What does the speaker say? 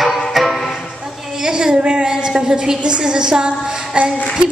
Okay, this is a rare and special treat. This is a song, and people.